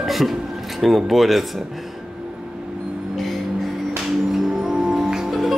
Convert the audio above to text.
Именно борются.